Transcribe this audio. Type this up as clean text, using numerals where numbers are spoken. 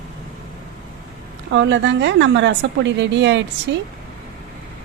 அவ்வளோதாங்க, நம்ம ரசப்பொடி ரெடி ஆயிடுச்சு.